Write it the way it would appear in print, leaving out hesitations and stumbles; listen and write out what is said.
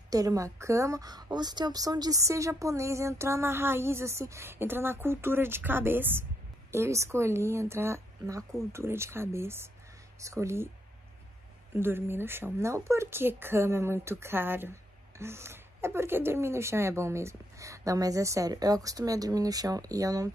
Ter uma cama, ou você tem a opção de ser japonês, entrar na raiz, assim, entrar na cultura de cabeça. Eu escolhi entrar na cultura de cabeça. Escolhi dormir no chão. Não porque cama é muito caro. É porque dormir no chão é bom mesmo. Não, mas é sério, eu acostumei a dormir no chão e eu não